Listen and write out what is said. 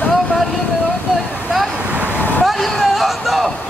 Mario Redondo de Cristal. ¡Mario Redondo!